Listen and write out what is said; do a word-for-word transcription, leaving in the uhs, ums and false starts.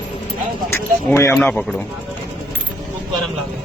હું એમ ના પકડું. ખૂબ ગરમ લાગે.